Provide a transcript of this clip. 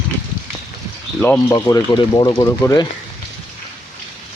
লম্বা করে করে বড় করে করে।